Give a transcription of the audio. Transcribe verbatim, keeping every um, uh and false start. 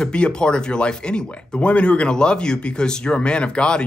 To be a part of your life anyway. The women who are gonna love you because you're a man of God and